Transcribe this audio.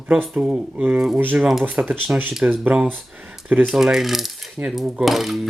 Po prostu używam w ostateczności, to jest brąz, który jest olejny, schnie długo i